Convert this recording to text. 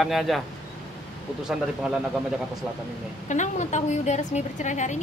Aja putusan dari Pengadilan Agama Jakarta Selatan ini. Kenang mengetahui udah resmi bercerai hari ini.